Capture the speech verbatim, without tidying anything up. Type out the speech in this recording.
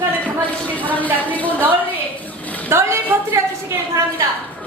담아주시길 바랍니다. 그리고 널리 널리 퍼뜨려 주시길 바랍니다.